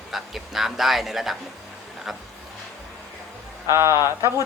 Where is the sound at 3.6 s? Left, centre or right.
Right.